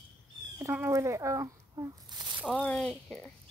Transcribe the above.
I don't know where they are. All right here.